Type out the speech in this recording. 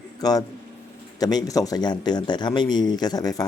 ก็ จะไม่ส่งสัญญาณเตือน แต่ถ้าไม่มีกระแสไฟฟ้า